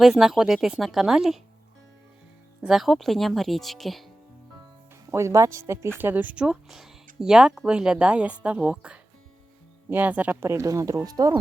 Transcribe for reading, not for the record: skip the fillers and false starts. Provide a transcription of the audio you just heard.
Ви знаходитесь на каналі Захоплення Марічки. Ось бачите, після дощу, як виглядає ставок. Я зараз перейду на другу сторону.